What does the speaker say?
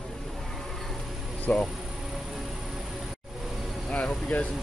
So, all right, I hope you guys enjoyed.